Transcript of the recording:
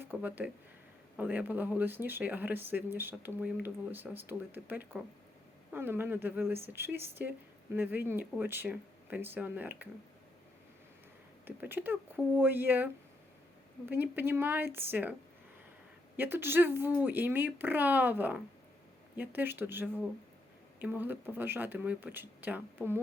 Гавкувати, але я була голосніша і агресивніша, тому їм довелося стулити пельку. А на мене дивилися чисті, невинні очі пенсіонерки. Типа, что такое? Вы не понимаете? Я тут живу и имею право. Я теж тут живу. І могли б поважати мої почуття.